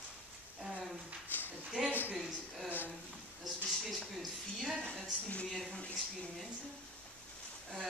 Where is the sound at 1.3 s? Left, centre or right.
Left.